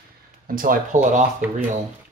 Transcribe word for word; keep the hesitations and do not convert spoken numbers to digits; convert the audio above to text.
until I pull it off the reel.